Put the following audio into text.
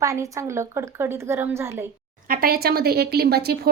पाणी चांगलं कडकडीत गरम झालंय. आता याच्यामध्ये एक लिंबाची फोड.